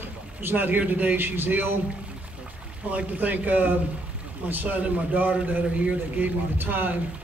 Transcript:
who's not here today. She's ill. I'd like to thank my son and my daughter that are here that gave me the time.